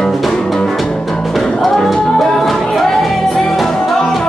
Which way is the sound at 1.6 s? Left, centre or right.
Centre.